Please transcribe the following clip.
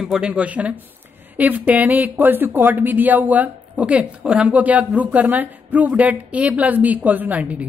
Important question है। If tan A equals to cot B दिया हुआ है, ओके, और हमको क्या प्रूव करना है, prove that A plus B equals to 90 degree.